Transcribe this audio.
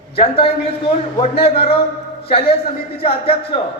जनता English school Wadner Bhairav शालेय समितीचे अध्यक्ष.